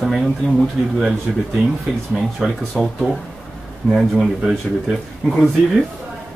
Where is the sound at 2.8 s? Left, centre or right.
Centre.